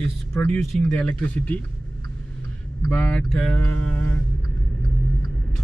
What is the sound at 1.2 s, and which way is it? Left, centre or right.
Speech, left.